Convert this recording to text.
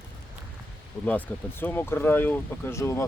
Будь ласка, по цьому краю покажу вам.